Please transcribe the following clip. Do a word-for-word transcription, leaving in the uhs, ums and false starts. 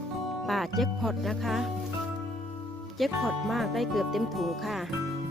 ป่าแจ็คพอตนะคะ แจ็คพอตมากได้เกือบเต็มถุงค่ะ